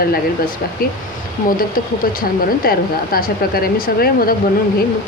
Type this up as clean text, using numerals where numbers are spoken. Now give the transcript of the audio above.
लागेल बस. बाकी मोदक तर खूपच छान बनवून तयार होतात. आता अशा प्रकारे मी सगळे मोदक बनवून घेईन. मग.